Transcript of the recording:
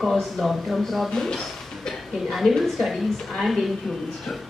Cause long-term problems in animal studies and in human studies.